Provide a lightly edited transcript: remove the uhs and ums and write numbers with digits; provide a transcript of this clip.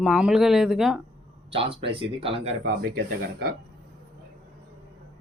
మామూలుగా లేదుగా. Chance price ఇది. కలంకారీ ఫ్యాబ్రిక్ అయితే కనుక.